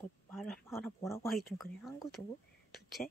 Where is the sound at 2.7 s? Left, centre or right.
Centre.